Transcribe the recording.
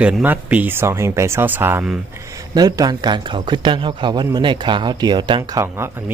လိူၼ်မၢတ်ႉၶျ် ပီ 2023။ ၼႂ်းတွၼ်ႈၵၢၼ်ၶၢဝ်ႇၶိုတ်းတၼ်းႁဝ်းၶႃႈ ဝၼ်းမိူဝ်ႈၼႆႉၶႃႈ ႁဝ်းတေဢဝ်တင်းၶၢဝ်ႇငၢဝ်းဢၼ်မီး